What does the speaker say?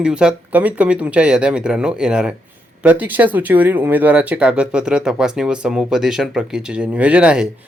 दिवसात कमीत कमी तुमच्या याद्या मित्रांनो येणार आहे. प्रतीक्षा सूचीवरील उमेदवाराचे कागदपत्र तपासणी व समुपदेशन प्रक्रियेचे जे नियोजन आहे.